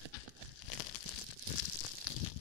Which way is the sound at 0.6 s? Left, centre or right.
Left.